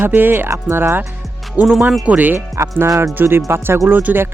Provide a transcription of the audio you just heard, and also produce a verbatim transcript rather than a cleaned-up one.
ভাবে আপনারা অনুমান করে আপনার যদি বাচ্চাগুলো যদি একটা।